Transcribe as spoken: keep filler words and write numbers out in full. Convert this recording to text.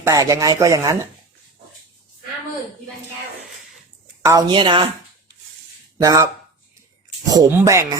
แตกยังไงก็อย่างนั้น ห้าหมื่นพี่บ้านแก้ว เอาเงี้ยนะ นะครับ ผมแบ่ง